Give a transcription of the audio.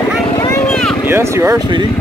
I'm doing it. Yes, you are, sweetie.